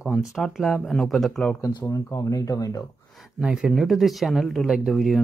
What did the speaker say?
On StartLab and open the Cloud Console incognito window. Now if you're new to this channel, do like the video.